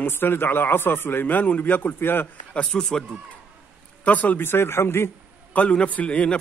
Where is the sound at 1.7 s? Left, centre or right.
Left.